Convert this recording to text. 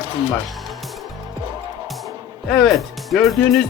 Var. Evet, gördüğünüz